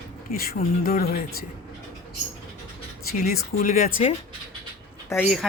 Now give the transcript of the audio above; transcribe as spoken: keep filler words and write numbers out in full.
কি সুন্দর হয়েছে। চিলি স্কুল গেছে, তাই এখানে।